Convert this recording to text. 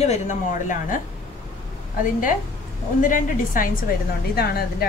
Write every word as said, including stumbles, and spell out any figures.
വരുന്ന മോഡലാണ്. അതിന്റെ ഒന്ന് രണ്ട് ഡിസൈൻസ് വരുന്നുണ്ട്. ഇതാണ് അതിന്റെ.